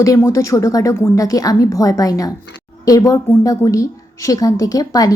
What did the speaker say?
ওদের মতো ছোটোখাটো গুন্ডাকে আমি ভয় পাই না। এরপর গুন্ডাগুলি সেখান থেকে পালিয়ে।